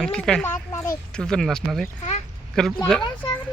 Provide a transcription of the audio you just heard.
आणखी काय? तू पण नाचणार आहे?